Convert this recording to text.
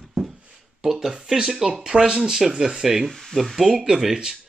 But the physical presence of the thing, the bulk of it,